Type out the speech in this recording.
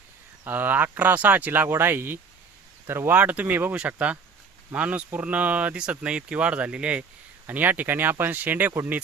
11/6ची लागवड आहे ही. तर वाढ तुम्ही बघू शकता, माणूस पूर्ण दिसत नाही इतकी वाढ झालेली आहे. आणि या ठिकाणी आपण शेंडे खुडणी.